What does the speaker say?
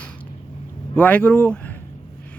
Waheguru.